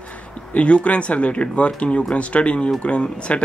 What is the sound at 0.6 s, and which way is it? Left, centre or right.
Speech, left.